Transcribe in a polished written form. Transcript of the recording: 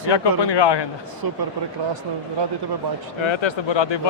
Як Копенгаген? Супер, прекрасно. Радий тебе бачити. Я теж тебе радий.